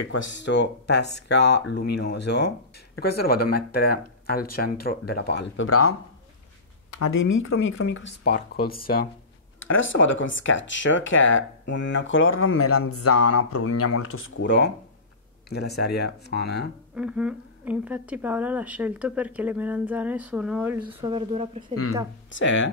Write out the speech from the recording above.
Questo pesca luminoso. E questo lo vado a mettere al centro della palpebra. Ha dei micro micro micro sparkles. Adesso vado con Sketch, che è un color melanzana prugna molto scuro della serie Fame. Infatti Paola l'ha scelto perché le melanzane sono la sua verdura preferita. Sì?